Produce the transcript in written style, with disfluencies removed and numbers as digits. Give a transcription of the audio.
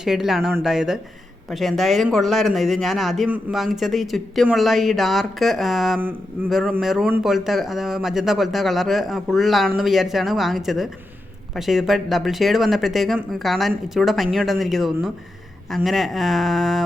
ഷെയ്ഡിലാണ് ഉണ്ടായത്. പക്ഷേ എന്തായാലും കൊള്ളായിരുന്നു. ഇത് ഞാൻ ആദ്യം വാങ്ങിച്ചത് ഈ ചുറ്റുമുള്ള ഈ ഡാർക്ക് മെറൂൺ പോലത്തെ, അത് മജന്ത പോലത്തെ കളറ് ഫുള്ളാണെന്ന് വിചാരിച്ചാണ് വാങ്ങിച്ചത്. പക്ഷേ ഇതിപ്പോൾ ഡബിൾ ഷെയ്ഡ് വന്നപ്പോഴത്തേക്കും കാണാൻ ഇച്ചിരൂടെ ഭംഗിയുണ്ടെന്ന് എനിക്ക് തോന്നുന്നു. അങ്ങനെ.